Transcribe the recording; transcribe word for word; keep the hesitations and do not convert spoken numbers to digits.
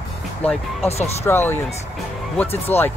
Like us Australians, what's it's like?